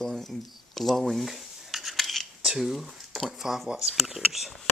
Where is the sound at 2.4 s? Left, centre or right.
Centre.